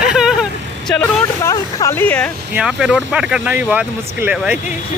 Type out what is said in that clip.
चलो रोड खाली है, यहाँ पे रोड पार करना भी बहुत मुश्किल है भाई।